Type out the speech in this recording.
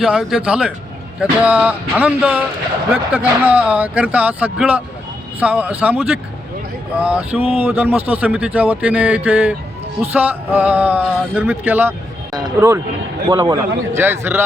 जे अयोध्येत झालं आहे त्याचा आनंद व्यक्त करण्याकरिता आज सगळं सामाजिक शिवजन्मोत्सव समितीच्या वतीने इथे उत्साह निर्मित केला. रोल, बोला बोला. जय श्रीराम.